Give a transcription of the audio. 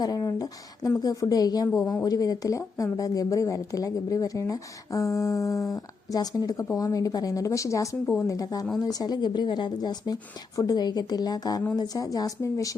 പറയുന്നുണ്ട് നമുക്ക് ഫുഡ് കഴിക്കാൻ പോവാം. ഒരു വിധത്തിൽ നമ്മുടെ ഗബ്രി വരത്തില്ല. ഗബ്രി പറയണ ജാസ്മിന്റെ അടുക്ക പോകാൻ വേണ്ടി പറയുന്നുണ്ട്. പക്ഷേ ജാസ്മിൻ പോകുന്നില്ല. കാരണമെന്ന് വെച്ചാൽ ഗബ്രി വരാതെ ജാസ്മിൻ ഫുഡ് കഴിക്കത്തില്ല. കാരണമെന്ന് വെച്ചാൽ ജാസ്മിൻ.